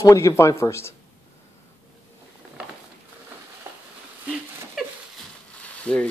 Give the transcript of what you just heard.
One you can find first. There you